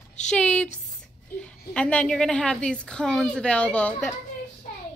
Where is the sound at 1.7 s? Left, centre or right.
Left.